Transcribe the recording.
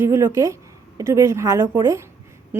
এগুলোকে একটু বেশ ভালো করে।